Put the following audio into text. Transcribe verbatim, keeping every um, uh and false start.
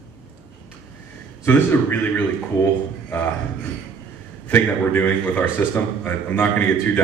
So this is a really, really cool uh, thing that we're doing with our system. I, I'm not gonna get too down.